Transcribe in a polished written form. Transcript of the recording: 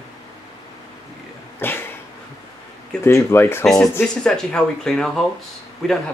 Yeah. Dave likes holds. This is actually how we clean our holds. We don't have